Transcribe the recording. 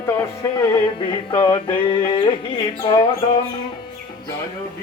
সেবিত দেহি পদং জয়।